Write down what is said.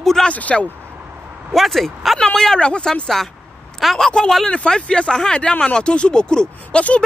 Budu ahyehyɛ wo. Wate? Adena moyɛ awerɛhosɛm saa. Ah, wakɔ wale ne 5 years ahan de ama no ato nso bɔ kuro. Wɔso.